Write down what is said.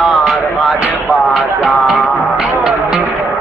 আর বাজার।